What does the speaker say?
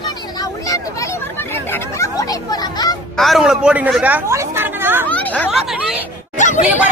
நான் உள்ள இருந்து வெளிய வரும்போது ரெண்டு ரெண்டு பேரா கூட்டிட்டு போறாங்க. யார் உங்களை போடினதுக்கா? போலீஸ்காரங்கடா. போங்கடி.